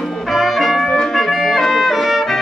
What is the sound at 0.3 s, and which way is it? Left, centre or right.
Music, centre.